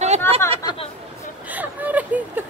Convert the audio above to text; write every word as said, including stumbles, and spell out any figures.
Aray ko.